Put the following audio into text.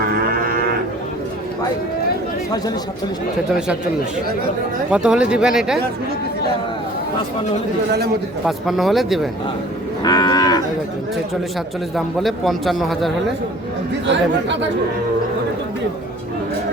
46 47। 46 47। কত হলে দিবেন এটা? 55 হলে। 55 হলে দিবেন। এই দেখেন, 46 47 দাম বলে, 55,000 হলে এটা বিক্রি করবেন।